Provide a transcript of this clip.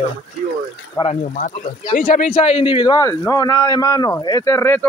Para neumáticos. Picha, picha, individual. No, nada de mano. Este reto.